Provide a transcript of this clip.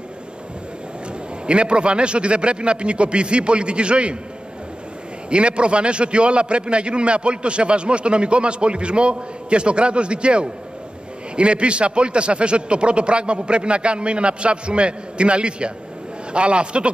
Είναι προφανές ότι δεν πρέπει να ποινικοποιηθεί η πολιτική ζωή. Είναι προφανές ότι όλα πρέπει να γίνουν με απόλυτο σεβασμό στο νομικό μας πολιτισμό και στο κράτος δικαίου. Είναι επίσης απόλυτα σαφές ότι το πρώτο πράγμα που πρέπει να κάνουμε είναι να ψάψουμε την αλήθεια. Αλλά αυτό το